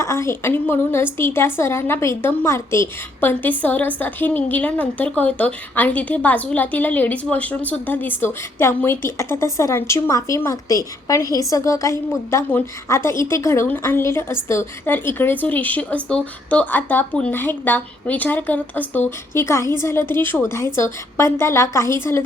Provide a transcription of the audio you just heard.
आहे आणि म्हणूनच ती त्या सरांना बेदम मारते. पण ते सर असतात हे निंगीला नंतर कळतं आणि तिथे बाजूला तिला लेडीज वॉशरूमसुद्धा दिसतो. त्यामुळे ती आता त्या सरांची माफी मागते. पण हे सगळं काही मुद्दामून आता इथे घडवून आणलेलं असतं. तर इकडे जो ऋषी असतो तो आता पुन्हा एकदा विचार करत असतो की काही झालं तरी शोधायचं, पण त्याला काही झालं.